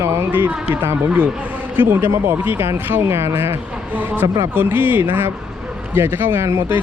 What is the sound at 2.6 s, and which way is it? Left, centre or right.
Speech, right.